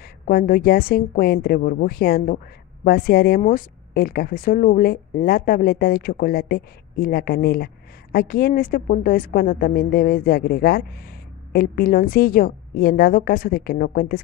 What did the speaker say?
Cuando ya se encuentre burbujeando, vaciaremos el café soluble, la tableta de chocolate y la canela. Aquí en este punto es cuando también debes de agregar el piloncillo y en dado caso de que no cuentes